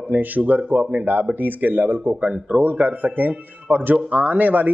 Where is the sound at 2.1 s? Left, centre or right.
Right.